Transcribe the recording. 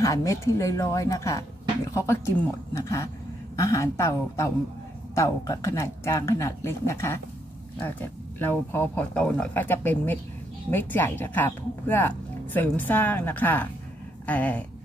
หารเม็ดที่ลอยๆนะคะเดี๋ยวเขาก็กินหมดนะคะ อาหารเต่า ขนาดกลางขนาดเล็กนะคะ เราพอโตหน่อยก็จะเป็นเม็ดใหญ่นะคะเพื่อเสริมสร้างนะคะ